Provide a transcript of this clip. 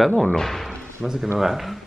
¿O no? Se me hace que no va.